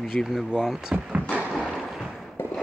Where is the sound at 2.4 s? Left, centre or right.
Left.